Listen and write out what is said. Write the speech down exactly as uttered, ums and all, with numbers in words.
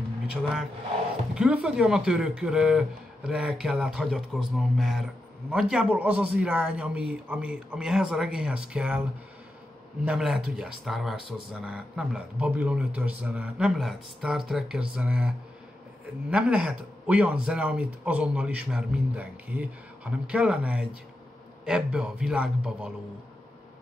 Micsodák. Külföldi amatőrökre kellett hagyatkoznom, mert nagyjából az az irány, ami, ami, ami ehhez a regényhez kell, nem lehet ugye Star Wars-os zene, nem lehet Babylon ötös zene, nem lehet Star Trek-es zene, nem lehet olyan zene, amit azonnal ismer mindenki, hanem kellene egy ebbe a világba való.